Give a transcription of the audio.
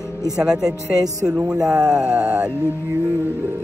Et ça va être fait selon le lieu.